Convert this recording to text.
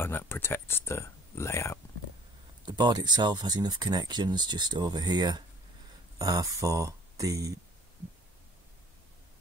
And that protects the layout. The board itself has enough connections just over here for the